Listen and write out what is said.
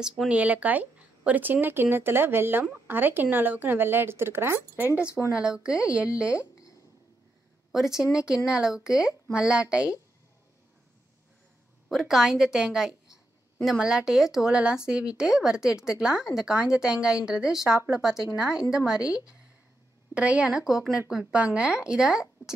Spoon ஏலக்காய், ஒரு சின்ன கிண்ணத்தில் வெல்லம், அரை கிண்ண அளவுக்கு நான் வெல்லம் எடுத்துருக்கிறேன். 2 ஸ்பூன் அளவுக்கு எள்ளு, ஒரு சின்ன கிண்ண அளவுக்கு மல்லாட்டை, ஒரு காய்ந்த தேங்காய். இந்த மல்லாட்டையை தோலெல்லாம் சீவிட்டு வறுத்து எடுத்துக்கலாம். இந்த காய்ந்த தேங்காயின்றது ஷாப்பில் பார்த்தீங்கன்னா இந்த மாதிரி ட்ரையான கோகனட் விற்பாங்க. இதை